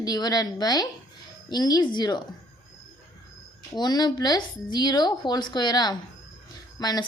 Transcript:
Divided by இங்கே zero, ஒன்று plus zero whole ஸ்கொயரா? Minus.